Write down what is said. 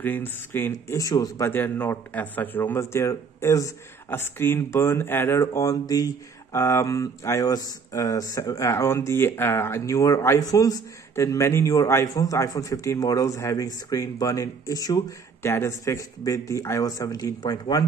Green screen issues, but they are not as such rumors. There is a screen burn error on the iOS on the newer iPhones. Then many newer iPhones, iPhone 15 models having screen burn-in issue that is fixed with the iOS 17.1.